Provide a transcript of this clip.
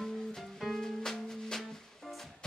(no speech)